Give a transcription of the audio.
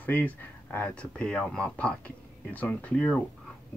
Face, I had to pay out my pocket. It's unclear.